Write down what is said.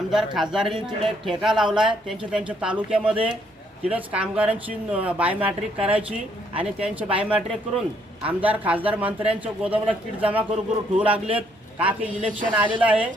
आमदार खासदारांनी तिकडे एक ठेका लावला आहे त्यांच्या त्यांच्या तालुक्यामध्ये. तिथंच कामगारांची बायोमॅट्रिक करायची आणि त्यांचे बायोमॅट्रिक करून आमदार खासदार मंत्र्यांच्या गोदामला किट जमा करू करू ठेवू लागलेत. का की इलेक्शन आलेलं आहे.